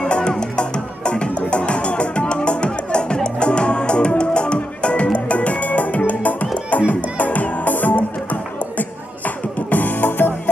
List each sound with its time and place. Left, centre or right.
0.0 s music: centre; by 10.5 s left